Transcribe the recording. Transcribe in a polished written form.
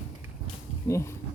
Ni.